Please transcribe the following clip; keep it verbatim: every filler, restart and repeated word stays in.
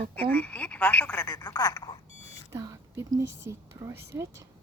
Піднесіть вашу кредитну картку. Так, піднесіть, просять.